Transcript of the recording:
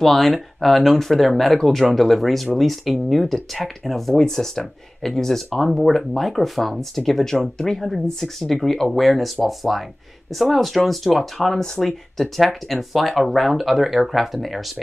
Flyne, known for their medical drone deliveries, released a new detect and avoid system. It uses onboard microphones to give a drone 360-degree awareness while flying. This allows drones to autonomously detect and fly around other aircraft in the airspace.